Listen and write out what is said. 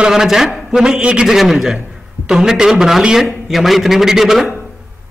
लगाना चाहे वो हमें एक ही जगह मिल जाए। तो हमने टेबल बना ली है, ये हमारी इतनी बड़ी टेबल है।